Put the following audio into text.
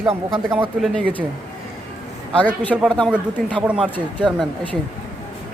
ওখান থেকে আমাকে তুলে নিয়ে গেছে। আগে কুশলপাড়াতে আমাকে 2-3 থাপড় মারছে চেয়ারম্যান এসে।